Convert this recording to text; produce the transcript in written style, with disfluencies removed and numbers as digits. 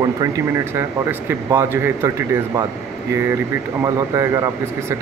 120 minutes है और इसके बाद जो है 30 डेज़ बाद ये रिपीट अमल होता है। अगर आप इसकी।